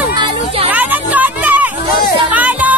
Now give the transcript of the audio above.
Kanan konti! Palo!